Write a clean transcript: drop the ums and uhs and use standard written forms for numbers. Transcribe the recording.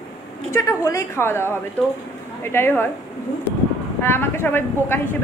কিছু একটা হলেই খাওয়া দাওয়া হবে, তো এটাই হয়। আর আমাকে সবাই বোকা হিসেবে।